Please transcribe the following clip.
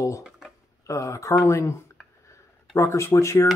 Carling rocker switch here.